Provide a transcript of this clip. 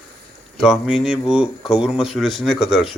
Tahmini bu kavurma süresi ne kadar?